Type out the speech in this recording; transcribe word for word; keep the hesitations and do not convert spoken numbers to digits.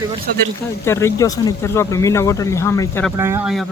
વરસાદ અત્યારે રહી ગયો છે ને અત્યારે જો આપણે મીના હોટલની સામે અત્યારે આપણે અહીંયા.